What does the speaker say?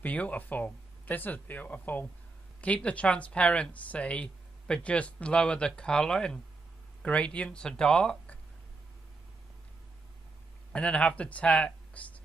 Beautiful. This is beautiful. Keep the transparency, but just lower the color and gradients are dark. And then have the text.